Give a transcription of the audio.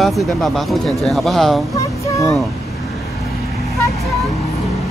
巴士等爸爸付钱钱，好不好？嗯。